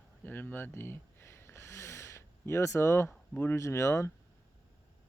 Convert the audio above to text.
10마디. 이어서 물을 주면.